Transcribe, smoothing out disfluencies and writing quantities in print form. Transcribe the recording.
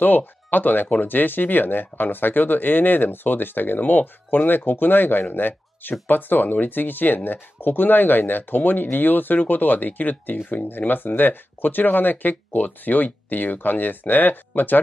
と、あとね、この JCB はね、先ほど ANA でもそうでしたけども、このね、国内外のね、出発とか乗り継ぎ支援ね、国内外ね、共に利用することができるっていう風になりますんで、こちらがね、結構強いっていう感じですね。まあ、JAL